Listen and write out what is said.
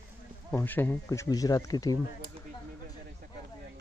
पहुंचे हैं कुछ गुजरात की टीम।